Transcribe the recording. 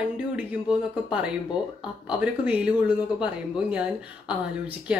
വണ്ടി ഓടിക്കുമ്പോൾ എന്നൊക്കെ പറയുമ്പോൾ, അവരൊക്കെ വെയിൽ കൊള്ളുന്നൊക്കെ പറയുമ്പോൾ ഞാൻ ആലോചിക്കുകയാണ്.